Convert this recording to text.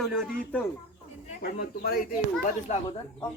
ठेवली होती इथं. पण मग तुम्हाला इथे उभा दिसला अगोदर?